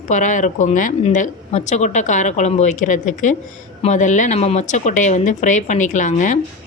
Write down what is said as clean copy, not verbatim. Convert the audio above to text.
சூப்பராக இருக்குங்க. இந்த மொச்சக்கொட்டை காரக்குழம்பு வைக்கிறதுக்கு முதல்ல நம்ம மொச்சக்கொட்டையை வந்து ஃப்ரை பண்ணிக்கலாங்க.